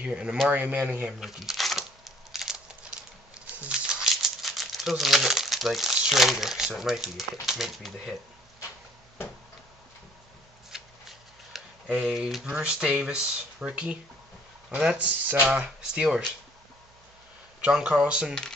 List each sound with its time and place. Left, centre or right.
0.0 s speech: centre
1.2 s a sound: centre
7.4 s speech: centre
10.7 s shuffling cards: centre
11.9 s speech: centre
12.4 s speech: centre
17.6 s speech: centre